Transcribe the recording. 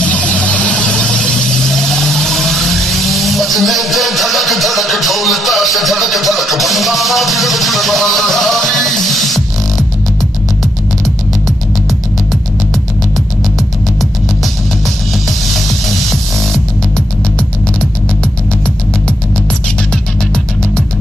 बजने दे धड़क धड़क ढोल ताश धड़क धड़क।